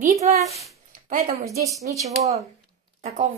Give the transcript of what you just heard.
Битва, поэтому здесь ничего такого.